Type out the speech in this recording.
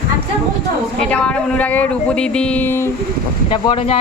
এটা আমার অনুরাগের রূপু দিদি, এটা বড়।